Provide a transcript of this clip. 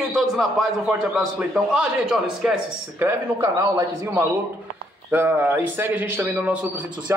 Fiquem todos na paz, um forte abraço, Cleitão. Ah, gente, ó, não esquece, se inscreve no canal, likezinho maroto. E segue a gente também nas nossas outras redes sociais.